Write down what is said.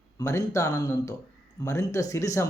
మరింత ఆనందంతో, మరింత సిరి.